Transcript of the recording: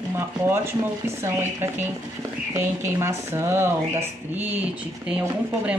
Uma ótima opção aí para quem tem queimação, gastrite, tem algum problema.